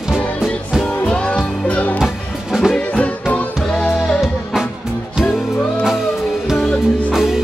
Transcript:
And it's no wonder reason goes bad. Jelly roll, love you so.